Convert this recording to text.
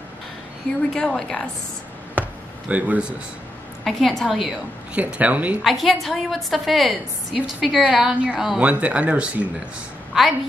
Here we go, I guess. Wait, what is this? I can't tell you. You can't tell me? I can't tell you what stuff is. You have to figure it out on your own. One thing, I've never seen this.